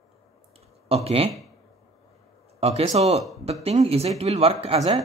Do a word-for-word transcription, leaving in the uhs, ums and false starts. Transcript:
Okay. Okay, so the thing is it will work as a